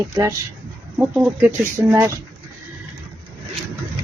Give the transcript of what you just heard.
Mutluluk götürsünler.